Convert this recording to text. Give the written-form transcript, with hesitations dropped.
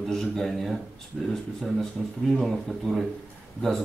Дожигания специально сконструирована, в которой газ.